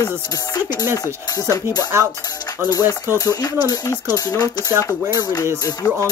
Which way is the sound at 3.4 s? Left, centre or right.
Left.